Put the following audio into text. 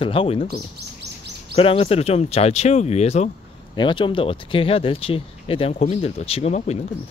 하고 있는 거고, 그러한 것들을 좀 잘 채우기 위해서 내가 좀 더 어떻게 해야 될지에 대한 고민들도 지금 하고 있는 겁니다.